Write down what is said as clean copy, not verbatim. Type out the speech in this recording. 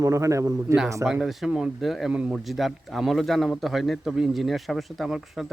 মনে হয় না এমন মসজিদ না, আছে আর। বাংলাদেশের মধ্যে এমন মসজিদ আর আমারও জানা মতো হয়নি। তবে ইঞ্জিনিয়ার সাহেবের সাথে আমার সাথে।